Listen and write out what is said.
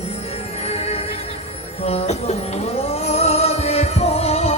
আমারে।